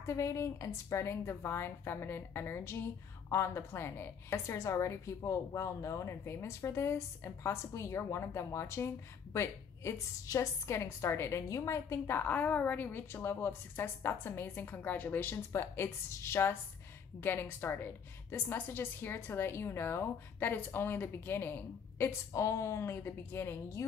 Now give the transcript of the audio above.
Activating and spreading divine feminine energy on the planet. Yes, there's already people well known and famous for this, and possibly you're one of them watching, but it's just getting started. And you might think that I already reached a level of success. That's amazing. Congratulations. But it's just getting started. This message is here to let you know that it's only the beginning. It's only the beginning. You